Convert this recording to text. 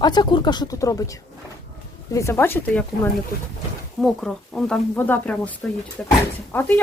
А ця курка що тут робить? Дивіться, бачите, як у мене тут мокро. Вон там вода прямо стоїть в теплиці. А ти